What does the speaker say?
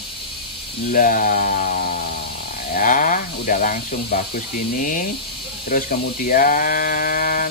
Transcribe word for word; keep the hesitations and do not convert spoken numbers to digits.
Lah ya, udah langsung bagus gini. Terus kemudian.